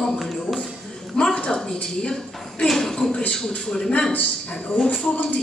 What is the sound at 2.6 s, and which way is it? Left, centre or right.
A woman's voice, centre.